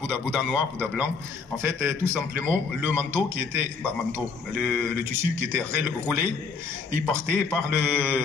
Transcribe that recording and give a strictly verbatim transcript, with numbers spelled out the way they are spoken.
Bouddha, Bouddha noir, Bouddha blanc. En fait, tout simplement, le manteau qui était, bah, manteau, le, le tissu qui était roulé, il porté par le.